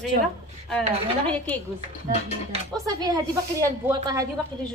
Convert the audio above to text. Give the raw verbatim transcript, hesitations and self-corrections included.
صغيرة آه دغيا كيكوز وصافي. هذه باقي ليها البواطه، هذه باقي لي.